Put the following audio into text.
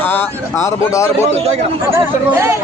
6 boat, 6 boat.